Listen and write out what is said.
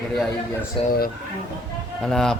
ડુંગળી આવી ગયા છે અને.